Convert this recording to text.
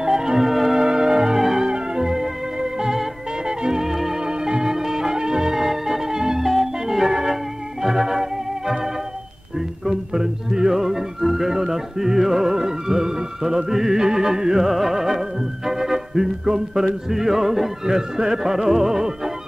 Incomprensión que no nació de un solo día, incomprensión que separó.